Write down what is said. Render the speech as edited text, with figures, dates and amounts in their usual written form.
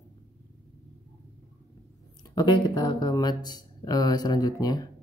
Oke, kita ke match selanjutnya.